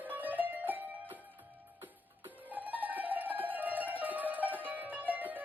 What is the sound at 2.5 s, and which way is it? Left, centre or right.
Mandolin, right.